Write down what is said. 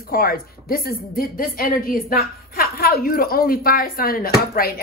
Cards. This energy is not how you the only fire sign in the upright and